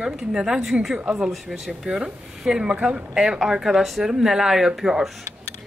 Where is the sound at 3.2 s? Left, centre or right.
Centre.